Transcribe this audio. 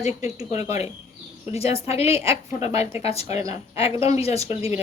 একটু একটু করে করে। রিচার্জ থাকলেই এক ফোঁটা বাড়িতে কাজ করে না, একদম রিচার্জ করে দিবি না।